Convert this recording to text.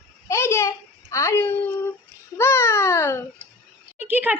এই যে আরু, ওয়াও, কি খাচ্ছ?